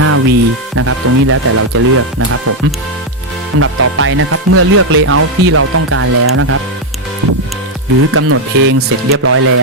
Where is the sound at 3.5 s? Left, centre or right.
Right.